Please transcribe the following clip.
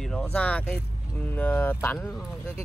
Nó ra cái tán cái.